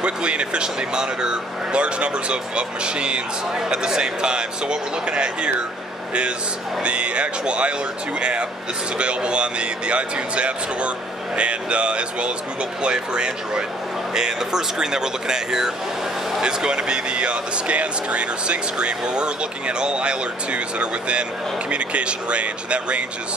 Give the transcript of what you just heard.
Quickly and efficiently monitor large numbers of machines at the same time. So what we're looking at here is the actual iAlert 2 app. This is available on the iTunes App Store and as well as Google Play for Android. And the first screen that we're looking at here is going to be the scan screen or sync screen, where we're looking at all iAlert 2s that are within communication range, and that range is